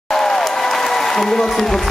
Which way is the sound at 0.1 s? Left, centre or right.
Centre.